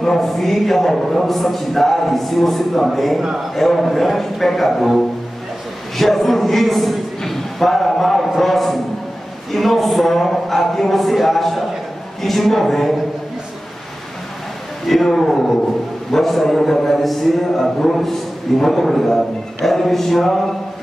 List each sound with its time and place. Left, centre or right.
0.0 s a man's voice: centre
3.2 s a man's voice: centre
3.5 s a man's voice: centre
14.9 s a man's voice: centre